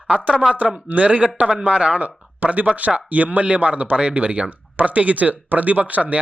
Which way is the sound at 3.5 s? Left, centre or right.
Right.